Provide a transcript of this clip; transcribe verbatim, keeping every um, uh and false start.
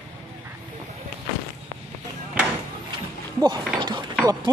Wah, klebu.